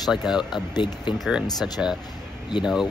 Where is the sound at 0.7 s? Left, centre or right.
Left.